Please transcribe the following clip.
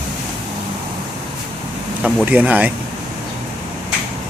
ทำหัวเทียนหาย